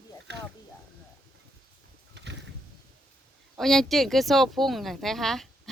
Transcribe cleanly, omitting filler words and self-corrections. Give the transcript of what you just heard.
โอ้ย ยายจืดคือโซ่พุงแท้คะ